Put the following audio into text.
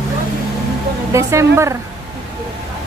Desember.